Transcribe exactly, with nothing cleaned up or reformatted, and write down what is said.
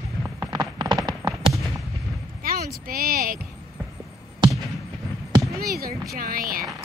That one's big. Some of these are giant.